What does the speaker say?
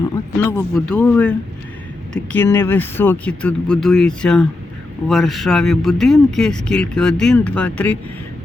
От новобудови, такі невисокі тут будуються у Варшаві будинки. Скільки? Один, два, три.